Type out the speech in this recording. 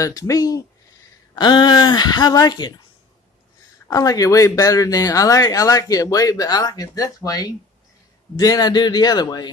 To me, I like it. I like it way better than I like it this way than I do the other way.